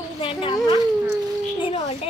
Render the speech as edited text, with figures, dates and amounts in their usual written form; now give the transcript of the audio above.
నేను.